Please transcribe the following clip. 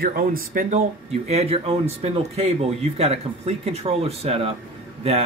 Your own spindle, you add your own spindle cable, you've got a complete controller setup that